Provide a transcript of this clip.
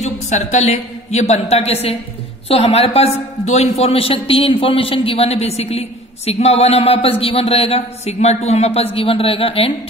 जो सर्कल है ये बनता कैसे? सो हमारे पास दो इंफॉर्मेशन, तीन इंफॉर्मेशन गिवन है बेसिकली। सिग्मा 1 हमारे पास गिवन रहेगा, सिग्मा 2 हमारे पास गिवन रहेगा एंड।